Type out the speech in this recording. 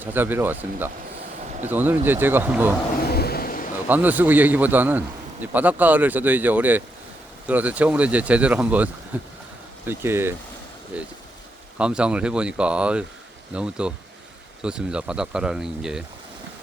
찾아뵈러 왔습니다. 그래서 오늘은 이제 제가 뭐 감로수국 얘기보다는 바닷가를 저도 이제 올해 들어서 처음으로 이제 제대로 한번 이렇게 감상을 해보니까 아유, 너무 또 좋습니다. 바닷가라는 게.